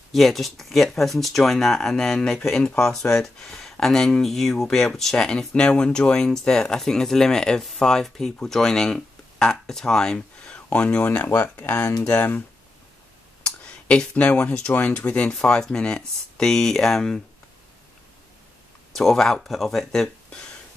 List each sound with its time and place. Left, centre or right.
0.1 s speech: centre
11.1 s speech: left
11.4 s speech: left
13.4 s speech: centre
15.3 s speech: centre
18.9 s speech: centre